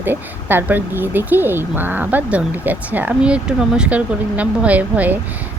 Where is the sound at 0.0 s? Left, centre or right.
Right.